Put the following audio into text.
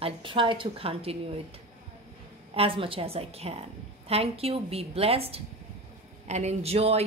I'll try to continue it as much as I can. Thank you. Be blessed and enjoy.